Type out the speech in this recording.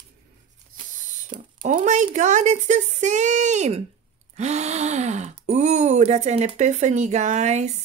So, oh my God, it's the same. Ooh, that's an epiphany, guys.